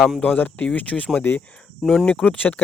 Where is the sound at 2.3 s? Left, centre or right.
Left.